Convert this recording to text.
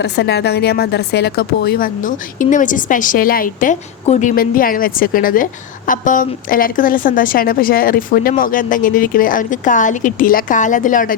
മദ്രസ ഉണ്ടായിരുന്നു. അങ്ങനെ ഞാൻ മദ്രസയിലൊക്കെ പോയി വന്നു. ഇന്ന് വെച്ച് സ്പെഷ്യലായിട്ട് കുഴിമന്തിയാണ് വെച്ചേക്കണത്. അപ്പം എല്ലാവർക്കും നല്ല സന്തോഷമാണ്. പക്ഷേ റിഫുവിന്റെ മുഖം എന്താ ഇങ്ങനെ ഇരിക്കുന്നത്, അവനക്ക് കാല് കിട്ടിയില്ല, കാലതിൽ.